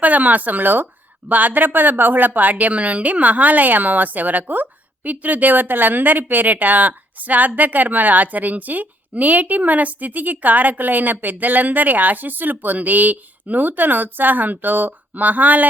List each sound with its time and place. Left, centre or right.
0.0 s a woman's voice: right